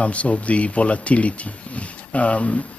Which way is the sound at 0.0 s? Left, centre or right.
Left.